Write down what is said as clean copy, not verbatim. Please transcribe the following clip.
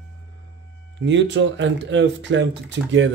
Neutral and earth clamped together.